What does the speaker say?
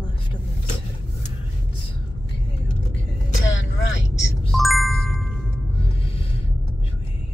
Left and then turn right. Okay. Turn right. Signal. Which way?